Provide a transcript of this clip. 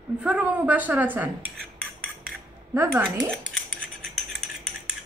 نفرغ مباشرة la vanille.